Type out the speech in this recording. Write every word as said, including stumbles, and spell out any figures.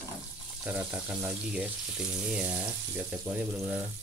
Kita ratakan lagi guys seperti ini ya, biar teflonnya benar-benar.